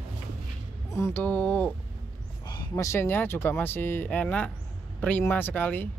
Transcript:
Untuk mesinnya juga masih enak, prima sekali.